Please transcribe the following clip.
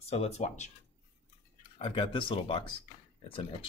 So let's watch. I've got this little box. It's an